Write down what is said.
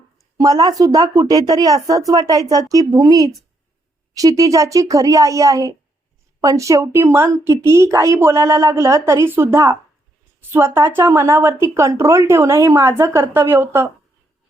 मला सुद्धा कुठेतरी असंच वाटायचं की भूमीच क्षितिजाची खरी आई आहे. पण शेवटी मन कितीही काही बोलायला लागलं तरी सुद्धा स्वतःच्या मनावरती कंट्रोल ठेवणं हे माझं कर्तव्य होतं.